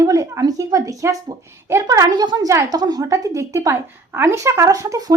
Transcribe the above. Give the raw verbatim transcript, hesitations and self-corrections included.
বলে, আমি কি একবার দেখে আসবো? এরপর রানী যখন যায়, তখন হঠাৎই দেখতে পায় আনিশা কারোর সাথে ফোন।